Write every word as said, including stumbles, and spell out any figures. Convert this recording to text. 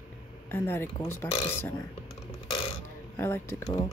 and that it goes back to center. I like to go.